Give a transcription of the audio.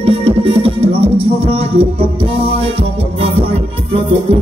เราชาวนาอยู่กับควายขอหมดว่าไทยเราจง